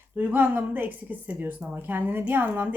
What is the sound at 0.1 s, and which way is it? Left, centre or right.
A woman's voice, right.